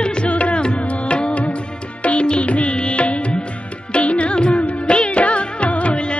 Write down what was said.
சுகமோ இனிமே தினமும் விழா கோல.